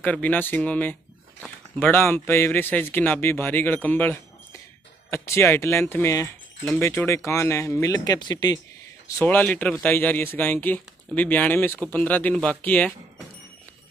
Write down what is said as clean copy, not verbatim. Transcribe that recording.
कर बिना सींगों में, बड़ा हम्प है, एवरेज साइज की नाभि, भारी गड़ कंबल, अच्छी हाइट लेंथ में है, लंबे चौड़े कान है। Milk capacity 16 litre बताई जा रही है इस गाय की। अभी ब्याने में इसको 15 दिन बाकी है।